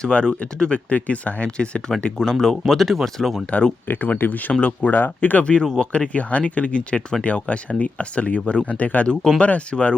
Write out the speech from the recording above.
వారు ఎదుటి వ్యక్తికి సహాయం చేసేటువంటి గుణంలో మొదటి వరుసలో ఉంటారు. ఎటువంటి విషయంలో కూడా ఇక వీరు ఒకరికి హాని కలిగించేటువంటి అవకాశాన్ని అస్సలు ఇవ్వరు. అంతేకాదు కుంభరాశి వారు